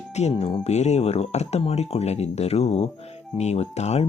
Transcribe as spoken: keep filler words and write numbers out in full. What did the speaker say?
ವ್ಯಕ್ತಿಯನ್ನು ಬೇರೆಯವರು ಅರ್ಥ ಮಾಡಿಕೊಳ್ಳದಿದ್ದರೂ ನೀವು ತಾಳ್ಮೆ.